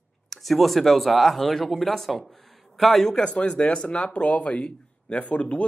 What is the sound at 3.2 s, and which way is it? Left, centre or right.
Speech, left.